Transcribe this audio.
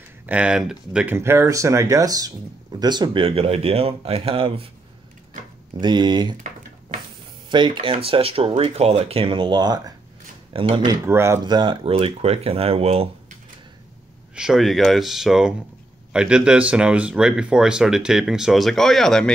And the comparison, I guess, this would be a good idea. I have the fake Ancestral Recall that came in the lot. And let me grab that really quick and I will show you guys. So I did this and I was right before I started taping, so I was like, oh yeah, that makes